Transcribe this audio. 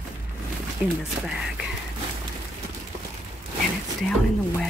in this bag. And it's down in the